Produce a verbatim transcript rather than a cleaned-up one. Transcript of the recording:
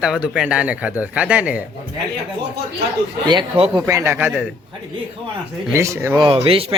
વધુ પેંડા આને ખાધા ખાધા ને? એક ખોખું પેંડા ખાધા. વીસ, ઓ વીસ.